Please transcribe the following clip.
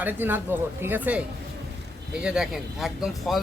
3.5 হাত বহর, ঠিক আছে? এই যে দেখেন একদম ফল।